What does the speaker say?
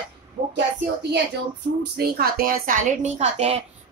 वो कैसी होती है? जो हम फ्रूट्स नहीं खाते हैं, सैलेड नहीं खाते हैं।